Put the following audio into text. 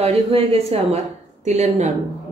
তৈরি হয়ে গেছে আমার তিলের নাড়ু।